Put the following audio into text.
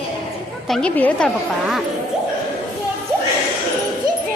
ತಂಗಿ ಬೀಳ್ತಾಳ ಪಾಪ.